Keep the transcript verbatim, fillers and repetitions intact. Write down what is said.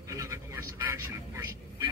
Another course of action. Of course, we